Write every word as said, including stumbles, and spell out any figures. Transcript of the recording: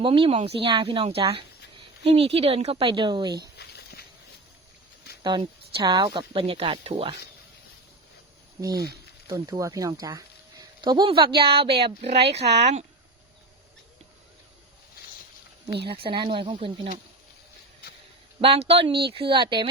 บ่มีหมองสียาพี่น้องจ้า ไม่มีที่เดินเข้าไปเลย ตอนเช้ากับบรรยากาศถั่ว นี่ต้นถั่วพี่น้องจ้า ถั่วพุ่มฝักยาวแบบไร้ค้าง นี่ลักษณะหน่วยของเพื่อนพี่น้อง บางต้นมีเครือแต่ไม่